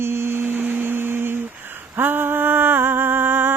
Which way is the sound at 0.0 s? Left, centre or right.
Right.